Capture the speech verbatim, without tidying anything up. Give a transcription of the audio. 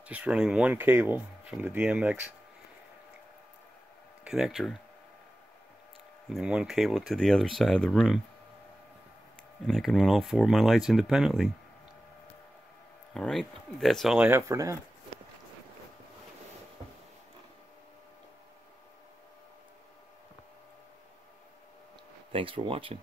Just running one cable from the D M X connector and then one cable to the other side of the room, and I can run all four of my lights independently. All right, that's all I have for now. Thanks for watching.